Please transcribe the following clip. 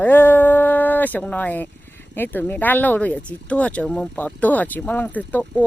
Xyoo no neb tus me dab laug los yawm txiv tuag tseem mus pom tuag tsis muaj leej twg tuaj ua.